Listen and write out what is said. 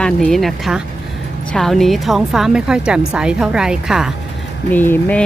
านนี้นะคะ เช้านี้ท้องฟ้าไม่ค่อยแจ่มใสเท่าไหร่ค่ะ มีเม